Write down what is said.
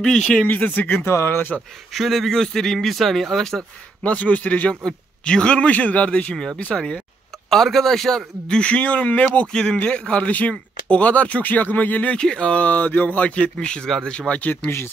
Bir şeyimizde sıkıntı var arkadaşlar. Şöyle bir göstereyim bir saniye. Arkadaşlar nasıl göstereceğim? Yıkılmışız kardeşim ya. Bir saniye. Arkadaşlar düşünüyorum ne bok yedim diye. Kardeşim o kadar çok şey aklıma geliyor ki. Aa, diyorum hak etmişiz kardeşim, hak etmişiz.